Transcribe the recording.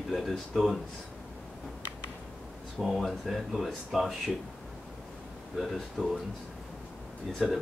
Bladder stones, small ones, look like star-shaped bladder stones. Inside the